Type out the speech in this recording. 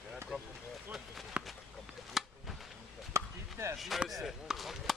Scheiße.